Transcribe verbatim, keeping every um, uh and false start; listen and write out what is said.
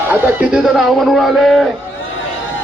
आता किती जण आव्हान म्हणून आले?